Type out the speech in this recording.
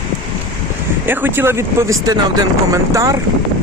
Я хотіла відповісти на один коментар.